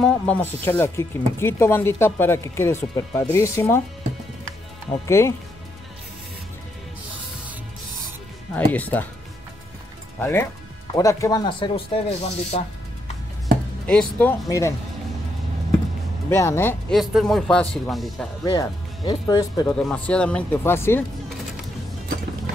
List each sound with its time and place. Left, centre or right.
0.0 s speech: centre
5.0 s speech: centre
8.5 s speech: centre
10.1 s speech: centre; by 12.6 s left
13.8 s speech: centre
16.3 s speech: centre
18.4 s speech: centre
19.8 s speech: centre